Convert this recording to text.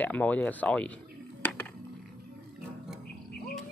ក់មួយទេស្អុយ។